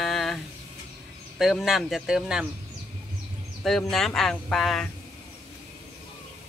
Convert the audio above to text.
เติมน้ำจ้ะ เติมน้ำ เติมน้ำอ่างปลา